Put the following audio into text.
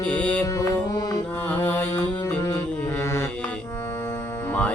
কেহ নাই রে।